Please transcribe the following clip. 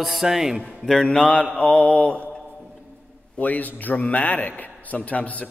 The same. They're not always dramatic. Sometimes it's a